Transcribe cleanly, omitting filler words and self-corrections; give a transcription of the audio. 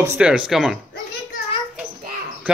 Upstairs, come on.